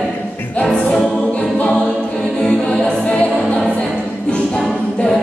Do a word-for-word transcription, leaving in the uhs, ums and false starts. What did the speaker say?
Da zogen Wolken über das Meer und dann endlich dann der